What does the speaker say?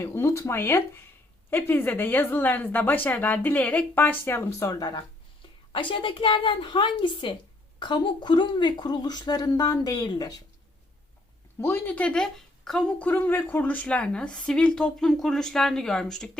Unutmayın. Hepinize de yazılarınızda başarılar dileyerek başlayalım sorulara. Aşağıdakilerden hangisi kamu kurum ve kuruluşlarından değildir? Bu ünitede kamu kurum ve kuruluşlarını, sivil toplum kuruluşlarını görmüştük.